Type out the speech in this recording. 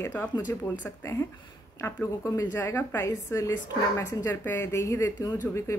तो आप मुझे बोल सकते हैं, आप लोगों को मिल जाएगा। प्राइस लिस्ट मैं मैसेंजर पे दे ही देती हूँ, जो भी कोई।